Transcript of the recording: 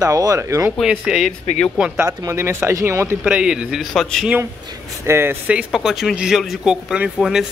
Da hora, eu não conhecia eles, peguei o contato e mandei mensagem ontem pra eles. Eles só tinham 6 pacotinhos de gelo de coco pra me fornecer.